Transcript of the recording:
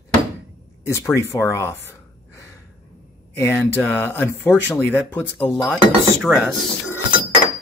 is pretty far off. And unfortunately, that puts a lot of stress.